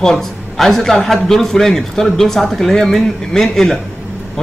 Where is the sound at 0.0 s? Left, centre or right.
Centre.